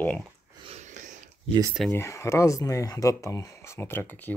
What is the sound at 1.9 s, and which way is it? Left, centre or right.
Speech, left.